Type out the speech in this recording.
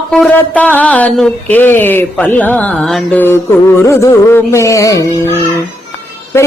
புறத்தானுக்கே பல்லாண்டு கூறுதுமே.